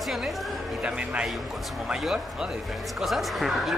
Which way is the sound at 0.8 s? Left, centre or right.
Centre.